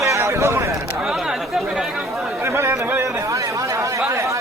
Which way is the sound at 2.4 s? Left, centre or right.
Right.